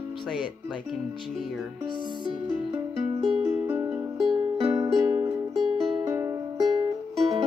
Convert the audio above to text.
Play it like in G or C.